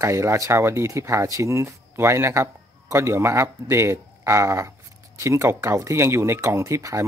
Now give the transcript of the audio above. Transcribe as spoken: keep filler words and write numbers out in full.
ไก่ราชาวดีที่ผ่าชิ้นไว้นะครับ ก็เดี๋ยวมาอัปเดตอ่าชิ้นเก่าๆที่ยังอยู่ในกล่องที่ผ่า